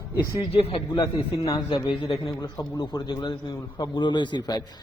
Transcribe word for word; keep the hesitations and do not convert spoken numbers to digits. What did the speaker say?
এসির যে পাইপগুলো আছে, এসির নাচ যাবে। এই যে দেখেন, এগুলো সবগুলো উপরে যেগুলো দেখছেন, এগুলো সবগুলো হলো এসির পাইপ।